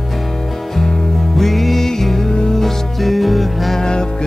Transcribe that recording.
We used to have.